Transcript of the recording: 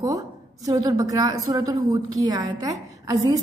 को सूरतुल बकरा, सूरतुल हूद की आयत है। अजीज़।